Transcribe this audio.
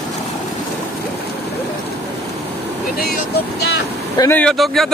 Ini YouTube-nya. Ini YouTube-nya.